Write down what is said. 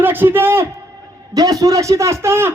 सुरक्षित आहे? देश सुरक्षित असता?